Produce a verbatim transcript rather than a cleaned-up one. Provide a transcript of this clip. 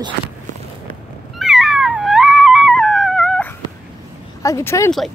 I can translate.